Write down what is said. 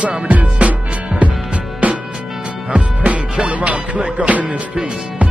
Time it is. House Pain, Killer Rhyme Click up in this piece.